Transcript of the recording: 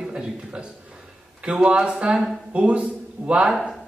Adjective است که او هستن whose، what.